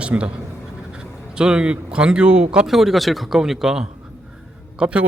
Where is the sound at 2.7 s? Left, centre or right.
Centre.